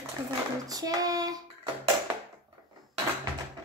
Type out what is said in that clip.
Kraliçe.